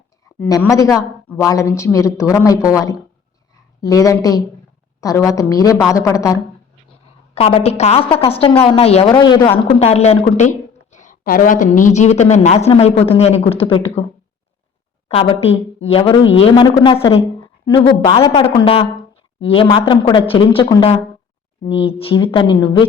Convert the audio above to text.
నెమ్మదిగా వాళ్ళ నుంచి మీరు దూరం అయిపోవాలి. లేదంటే తరువాత మీరే బాధపడతారు. కాబట్టి కాస్త కష్టంగా ఉన్నా ఎవరో ఏదో అనుకుంటారులే అనుకుంటే తరువాత నీ జీవితమే నాశనం అయిపోతుంది అని గుర్తుపెట్టుకో. కాబట్టి ఎవరు ఏమనుకున్నా సరే నువ్వు బాధపడకుండా, ఏమాత్రం కూడా చెలించకుండా నీ జీవితాన్ని నువ్వే.